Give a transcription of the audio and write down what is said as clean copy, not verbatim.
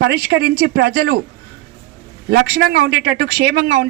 పరిష్కరించి ప్రజలు లక్షణంగా ఉండేటట్టు, క్షేమంగా.